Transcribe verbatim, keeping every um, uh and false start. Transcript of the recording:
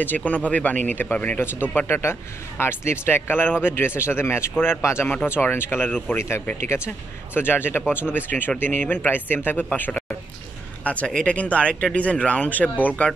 যে কোনোভাবেই বানিয়ে নিতে পারবেন। এটা হচ্ছে দোপাট্টাটা, আর স্লিভসটা এক কালার হবে ড্রেসের সাথে ম্যাচ করে, আর পাজামাটা হচ্ছে অরেঞ্জ কালারের উপরেই থাকবে, ঠিক আছে? সো যার যেটা পছন্দ হবে স্ক্রিনশট দিয়ে নিয়ে নেবেন। প্রাইস সেম থাকবে পাঁচশো টাকা। আচ্ছা, এটা কিন্তু আরেকটা design, round shape বোল কাট।